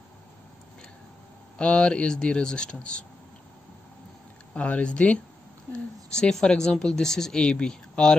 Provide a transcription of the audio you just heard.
R is the resistance. R is the, say for example this is AB. R.